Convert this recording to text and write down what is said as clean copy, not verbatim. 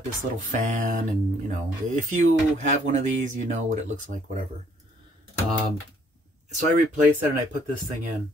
This little fan, and you know, if you have one of these, you know what it looks like, whatever. So I replaced that and I put this thing in.